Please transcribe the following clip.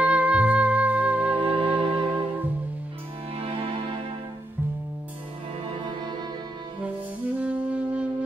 (no speech)